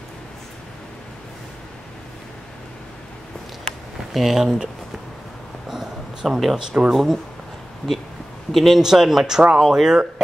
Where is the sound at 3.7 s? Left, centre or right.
Centre.